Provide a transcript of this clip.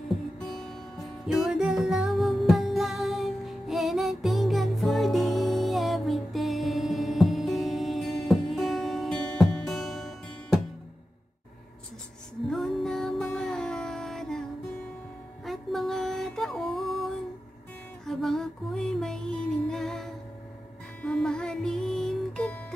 You're the love of my life, and I thank God for thee every day. Sa susunod na mga araw at mga taon, habang ako'y may hininga, mamahalin kita.